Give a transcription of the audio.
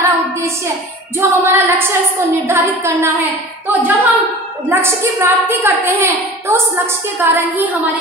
उद्देश्य, जो हमारा लक्ष्य है उसको निर्धारित करना है। तो जब हम लक्ष्य की प्राप्ति करते हैं तो उस लक्ष्य के कारण ही हमारे।